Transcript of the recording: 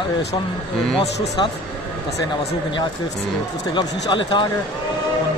Schon Mordsschuss hat, dass er ihn aber so genial trifft, trifft er, glaube ich, nicht alle Tage. Und